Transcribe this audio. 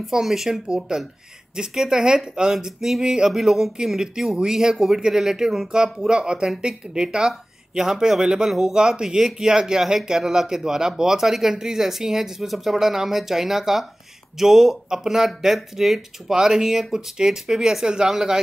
Information portal, जिसके तहत जितनी भी अभी लोगों की मृत्यु हुई है कोविड के रिलेटेड, उनका पूरा ऑथेंटिक डेटा यहाँ पे अवेलेबल होगा। तो ये किया गया है केरला के द्वारा। बहुत सारी कंट्रीज़ ऐसी हैं जिसमें सबसे बड़ा नाम है चाइना का, जो अपना डेथ रेट छुपा रही हैं। कुछ स्टेट्स पे भी ऐसे इल्ज़ाम लगाए।